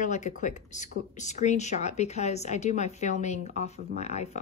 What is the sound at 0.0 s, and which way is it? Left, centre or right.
Speech, left.